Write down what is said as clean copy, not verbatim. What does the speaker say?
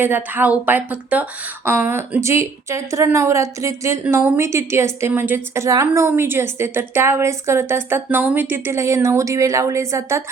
हा उपाय फक्त जी चैत्र नवरात्रीतील नवमी तिथी असते, म्हणजेच रामनवमी जी असते, तर त्यावेळेस करत असतात. नवमी तिथीला हे 9 दिवे लावले जातात.